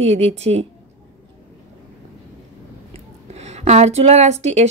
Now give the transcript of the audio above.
দিয়ে দিচ্ছি। আর চুলার আঁচটি এ